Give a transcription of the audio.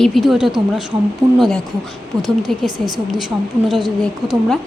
এই ভিডিওটা তোমরা সম্পূর্ণ দেখো, প্রথম থেকে শেষ অবধি সম্পূর্ণটা যদি দেখো তোমরা।